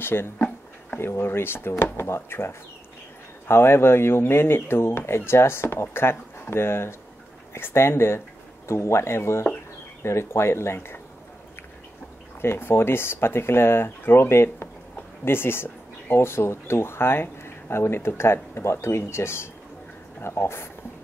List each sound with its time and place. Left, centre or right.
0.0 s speech: left
12.4 s speech: left